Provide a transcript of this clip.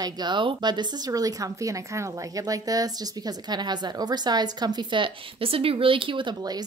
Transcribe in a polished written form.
I go. But this is really comfy and I kind of like it like this just because it kind of has that oversized comfy fit. This would be really cute with a blazer.